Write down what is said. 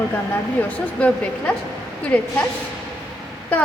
Organlar biliyorsunuz böbrekler, üreter. Daha